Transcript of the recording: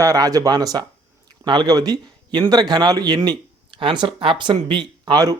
రాజబానస. నాలుగవది, ఇంద్రఘనాలు ఎన్ని? Answer option B 6.